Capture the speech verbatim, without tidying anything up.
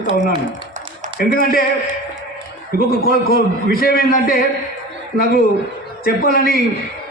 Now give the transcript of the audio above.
ఉన్నాను. ఎందుకంటే ఇంకొక కో- కో- విషయం ఏంటంటే, నాకు చెప్పాలని.